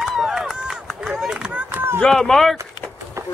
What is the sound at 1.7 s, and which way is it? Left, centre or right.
Run, right.